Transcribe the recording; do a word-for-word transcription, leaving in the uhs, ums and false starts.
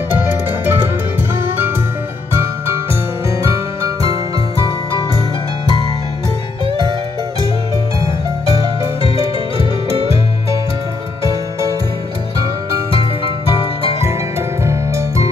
(no speech)